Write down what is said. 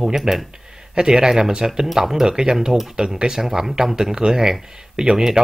Nhất định. Thế thì ở đây là mình sẽ tính tổng được cái doanh thu từng cái sản phẩm trong từng cửa hàng. Ví dụ như đối.